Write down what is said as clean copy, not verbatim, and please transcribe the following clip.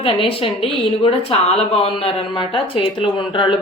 గణేష్ అండి, ఈయన కూడా చాలా బాగున్నారనమాట. చేతిలో ఉండ్రాళ్ళు.